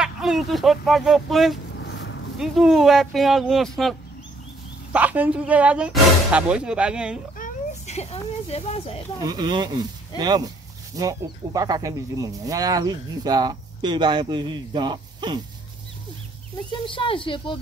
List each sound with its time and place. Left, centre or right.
0.0 s speech: centre
1.8 s a sound: left
2.3 s speech: centre
4.9 s speech: centre
7.3 s a sound: left
9.2 s speech: centre
16.7 s a woman's voice: left